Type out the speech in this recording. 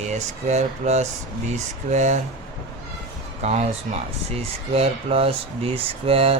A square plus B square કૌંસમાં C square plus D square.